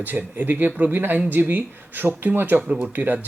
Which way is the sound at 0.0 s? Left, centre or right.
Right.